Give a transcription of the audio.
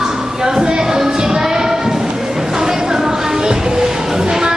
여수의 음식을 컴퓨터로 하니.